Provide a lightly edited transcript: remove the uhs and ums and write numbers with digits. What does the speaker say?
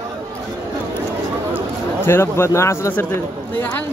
Tiro badnaa xasla sirteeda.